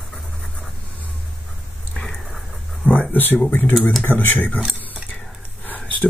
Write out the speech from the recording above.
Right, let's see what we can do with the colour shaper. Still.